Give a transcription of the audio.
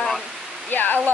Yeah, a lot.